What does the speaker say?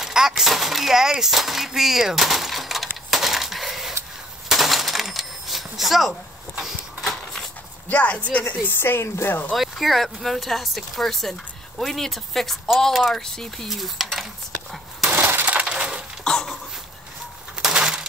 XTA CPU. So, yeah, it's an insane build. Here at Memetastic Person, we need to fix all our CPU fans.